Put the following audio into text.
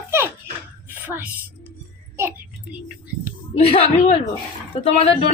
আমি বলবো তো তোমাদের।